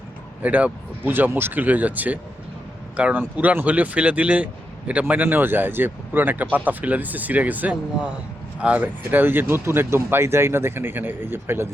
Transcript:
এটা বোঝা মুশকিল হয়ে যাচ্ছে। কারণ পুরান হলে ফেলে দিলে এটা মাইনে নেওয়া যায় যে পুরান একটা পাতা ফেলে দিচ্ছে, ছিঁড়ে গেছে। আর এটা ওই যে নতুন একদম বাইদাই না, দেখেন এখানে এই যে ফেলে দিচ্ছে।